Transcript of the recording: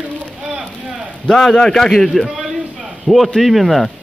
Да, как это? Вот именно.